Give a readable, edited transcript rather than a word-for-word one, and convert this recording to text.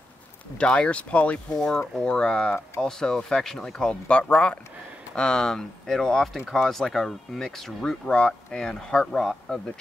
Dyer's polypore, or also affectionately called butt rot. It'll often cause like a mixed root rot and heart rot of the